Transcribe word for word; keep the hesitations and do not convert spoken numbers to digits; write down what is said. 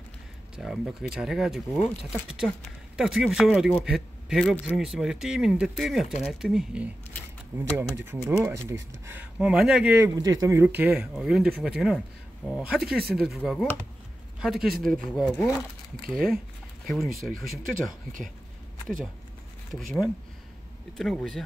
자, 완벽하게 잘 해가지고, 자, 딱 붙죠? 딱 두 개 붙여보면 어디가 뭐 배, 배가 부름이 있으면 어디 뜸이 있는데 뜸이 없잖아요. 뜸이. 예. 문제가 없는 제품으로 아시면 되겠습니다. 어, 만약에 문제 있다면 이렇게, 어, 이런 제품 같은 경우는, 어, 하드 케이스인데도 불구하고, 하드 케이스인데도 불구하고 이렇게 배부름이 있어요. 이렇게 보시면 뜨죠? 이렇게 뜨죠? 또 보시면 뜨는 거 보이세요?